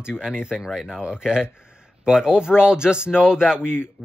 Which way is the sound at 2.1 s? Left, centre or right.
Centre.